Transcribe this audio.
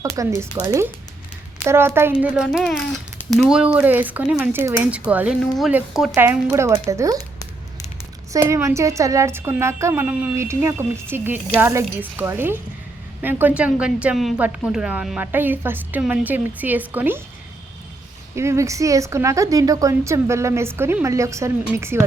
పక్కన తీసుకోవాలి. తర్వాత ఇందులోనే నువ్వులు కూడా వేసుకొని మంచిగా వేయించుకోవాలి. నువ్వులు ఎక్కువ టైం కూడా పట్టదు. సో ఇవి మంచిగా చల్లార్చుకున్నాక మనం వీటిని ఒక మిక్సీ జార్లోకి తీసుకోవాలి. మేము కొంచెం కొంచెం పట్టుకుంటున్నాం అనమాట. ఇది ఫస్ట్ మంచిగా మిక్సీ వేసుకొని, ఇవి మిక్సీ వేసుకున్నాక దీంట్లో కొంచెం బెల్లం వేసుకొని మళ్ళీ ఒకసారి మిక్సీ.